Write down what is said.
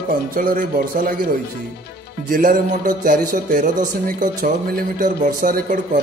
ଅଞ୍ଚଳରେ ବର୍ଷା ଲାଗି ରହିଛି। ଜିଲ୍ଲାରେ ମୋଟ 413.6 ମିଲିମିଟର ବର୍ଷା ରେକର୍ଡ।